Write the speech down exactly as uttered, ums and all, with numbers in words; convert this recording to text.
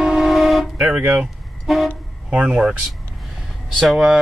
There we go. Horn works. So, uh,